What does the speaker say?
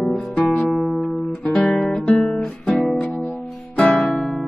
(no speech)